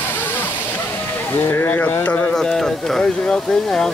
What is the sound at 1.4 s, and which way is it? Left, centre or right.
Speech, left.